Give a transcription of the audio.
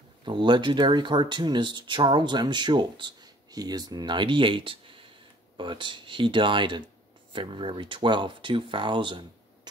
The legendary cartoonist Charles M. Schulz. He is 98, but he died on February 12, 2000.